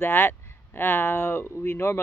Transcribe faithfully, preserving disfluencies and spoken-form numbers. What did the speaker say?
That uh, we normally.